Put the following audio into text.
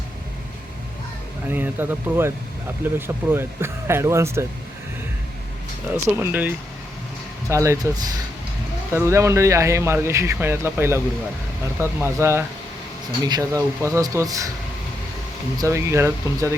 आणि आता आता प्रो आहेत, आपल्यापेक्षा प्रो आहेत, ॲडव्हान्स्ड आहेत. असं मंडळी, चालायचंच. तर उद्या मंडळी आहे मार्गशीर्ष महिन्यातला पहिला गुरुवार. अर्थात माझा, समीक्षाचा उपवास असतोच. तुमच्यापैकी घरात तुमच्या.